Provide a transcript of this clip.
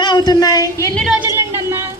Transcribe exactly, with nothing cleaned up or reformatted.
అవుతున్నాయి. ఎన్ని రోజుల నుండి అమ్మా?